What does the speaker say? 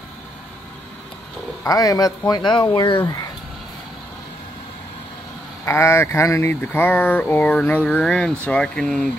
I am at the point now where I kind of need the car or another rear end so I can